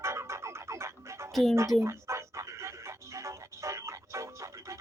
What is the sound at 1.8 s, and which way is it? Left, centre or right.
Music, right.